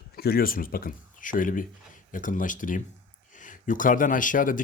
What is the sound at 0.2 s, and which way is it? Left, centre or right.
Speech, left.